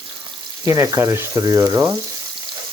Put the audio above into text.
Yine karıştırıyoruz.